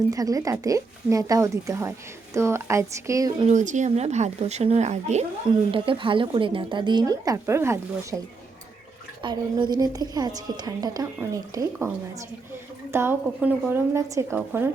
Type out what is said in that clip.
থাকলে তাতে ন্যাতাও দিতে হয়। তো আজকে রোজই আমরা ভাত বসানোর আগে উনুনটাকে ভালো করে ন্যাতা দিয়ে নিই, তারপর ভাত বসাই। আর অন্য দিনের থেকে আজকে ঠান্ডাটা অনেকটাই কম আছে, তাও কখনো গরম লাগছে, কখনো।